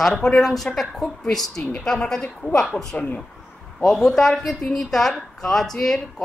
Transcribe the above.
তারপরের অংশটা খুব টুইস্টিং, এটা আমার কাছে খুব আকর্ষণীয়। অবতারকে তিনি তার কাজের